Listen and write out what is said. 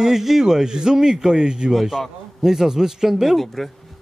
Jeździłeś, z Umiko jeździłeś. No tak. No i co, zły sprzęt był? No dobry.